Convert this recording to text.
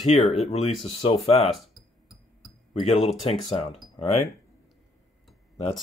Here, it releases so fast, we get a little tink sound, all right? That's